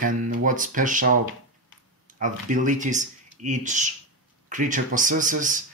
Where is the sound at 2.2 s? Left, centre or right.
Right.